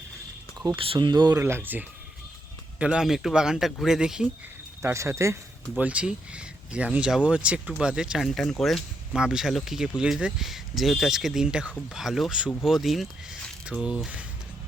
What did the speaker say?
খুব সুন্দর লাগছে। চলো আমি একটু বাগানটা ঘুরে দেখি, তার সাথে বলছি যে আমি যাব হচ্ছে একটু বাদে চান টান করে মা বিশালাক্ষীকে পুজো দিতে, যেহেতু আজকে দিনটা খুব ভালো শুভ দিন। তো।